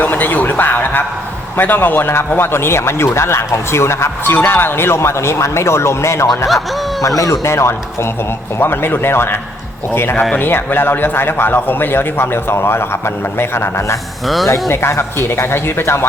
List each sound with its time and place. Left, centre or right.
0.0 s a sound: left
1.5 s a man's voice: left
4.4 s speech: left
8.5 s a man's voice: left